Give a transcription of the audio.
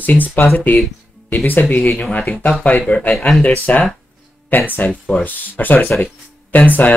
Since positive, ibig sabihin yung ating top fiber ay under sa tensile force. Or sorry, tensile.